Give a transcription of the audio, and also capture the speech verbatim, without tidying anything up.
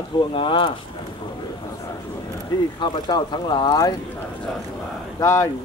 ถั่วงา ที่ข้าพเจ้าทั้งหลาย ได้